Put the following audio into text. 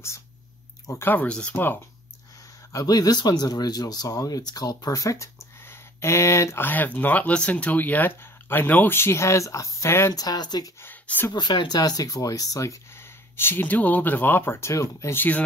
Or covers as well. I believe this one's an original song. It's called Perfect. And I have not listened to it yet. I know she has a fantastic, super fantastic voice. Like, she can do a little bit of opera too. And she's an